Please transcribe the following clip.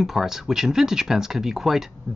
Parts, which in vintage pens can be quite